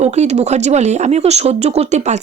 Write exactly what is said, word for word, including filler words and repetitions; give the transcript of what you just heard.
অর্পিত মুখার্জি বলে, আমি ওকে সহ্য করতে পারছি।